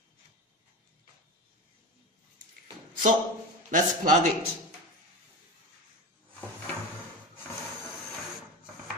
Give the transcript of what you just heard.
So let's plug it.